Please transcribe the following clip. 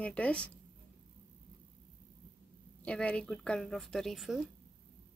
It is a very good color of the refill.